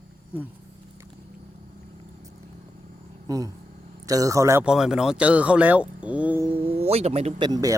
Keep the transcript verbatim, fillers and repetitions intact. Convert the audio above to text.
อืม อืม เจอเขาแล้วพ่อแม่พี่น้องเจอเขาแล้ว โอ้ยทำไมถึงเป็นแบบ